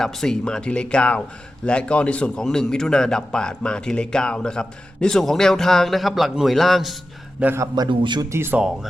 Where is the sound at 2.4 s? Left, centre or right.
Centre.